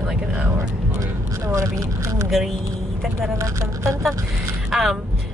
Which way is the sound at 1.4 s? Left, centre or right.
Right.